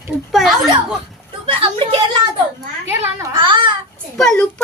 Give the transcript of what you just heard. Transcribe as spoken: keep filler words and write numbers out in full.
ఉప్పల్. అవును, నువ్వే అప్పుడు కేరళ ఆదావు. కేరళ అన్నావా? ఉప్పల్. ఉప్పల్.